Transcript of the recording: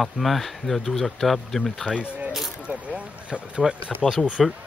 Le 12 octobre 2013. Ça passe au feu.